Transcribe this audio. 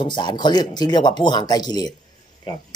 สงสารเขาเรียกที่เรียกว่าผู้ห่างไกลกิเลส ครับ